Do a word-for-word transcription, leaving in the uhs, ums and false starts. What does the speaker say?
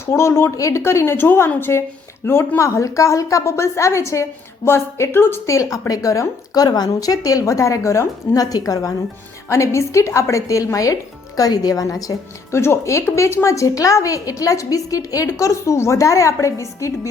થોડો લોટ એડ કરીને જોવાનું છે. લોટમાં હલકા હલકા બબલ્સ આવે છે, બસ એટલું જ તેલ આપણે ગરમ કરવાનું છે. તેલ વધારે ગરમ નથી કરવાનું અને બિસ્કિટ આપણે તેલમાં એડ કરી દેવાના છે. તો જો એક બેચમાં જેટલા આવે એટલા જ બિસ્કિટ એડ કરશું, વધારે આપણે બિસ્કિટ.